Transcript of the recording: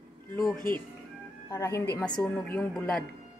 Low heat para hindi masunog yung bulad.